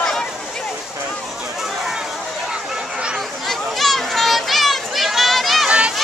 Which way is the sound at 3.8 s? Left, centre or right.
Centre.